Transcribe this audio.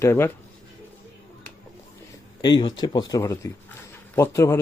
এবার এই হচ্ছে পত্রভারতী। পত্রভারতী।